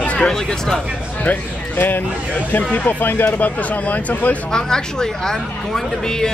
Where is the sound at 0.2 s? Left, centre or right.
Centre.